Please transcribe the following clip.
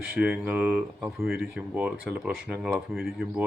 വിഷയങ്ങൾ അഭിമുഖീകരിക്കുമ്പോൾ, ചില പ്രശ്നങ്ങൾ അഭിമുഖീകരിക്കുമ്പോൾ.